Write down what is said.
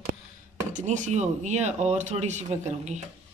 इतनी सी हो गई है और थोड़ी सी मैं करूँगी।